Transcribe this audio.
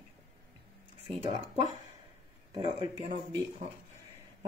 Ho finito l'acqua, però ho il piano B, ho.